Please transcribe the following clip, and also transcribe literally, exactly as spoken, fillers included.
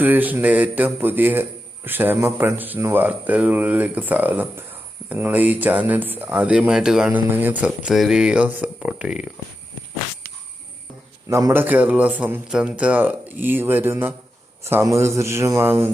സുരേഷിന്റെ ഏറ്റവും പുതിയ ക്ഷേമ പെൻഷൻ വാർത്തകളിലേക്ക് സ്വാഗതം. നിങ്ങൾ ഈ ചാനൽ ആദ്യമായിട്ട് കാണുന്നെങ്കിൽ സബ്സ്ക്രൈബ് ചെയ്യുക, സപ്പോർട്ട് ചെയ്യുക. നമ്മുടെ കേരള സംസ്ഥാനത്ത് ഈ വരുന്ന സാമൂഹ്യ സുരക്ഷ.